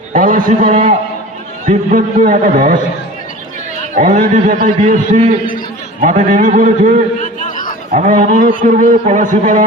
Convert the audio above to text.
পলাশিপাড়া দিব্যেন্দু একাদশ অলরেডি বেতাই বিএফসি মাঠে নেমে পড়েছে। আমরা অনুরোধ করব পলাশিপাড়া।